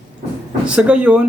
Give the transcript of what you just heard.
Sa gayon,